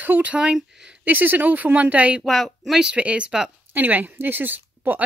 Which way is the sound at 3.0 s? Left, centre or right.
Right.